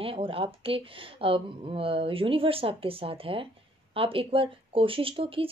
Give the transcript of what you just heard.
और आपके यूनिवर्स आपके साथ है। आप एक बार कोशिश तो कीजिए।